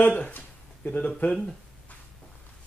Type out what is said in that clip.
Get it open.